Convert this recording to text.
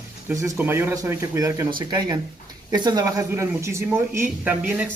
Entonces, con mayor razón hay que cuidar que no se caigan. Estas navajas duran muchísimo y también.